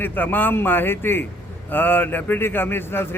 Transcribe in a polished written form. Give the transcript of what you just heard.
તમામ માહિતી deputy commissioner.